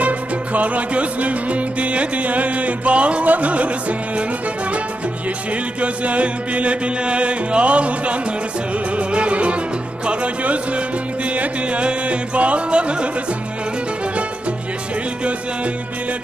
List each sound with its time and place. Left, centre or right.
0.0 s music: right
5.8 s music: right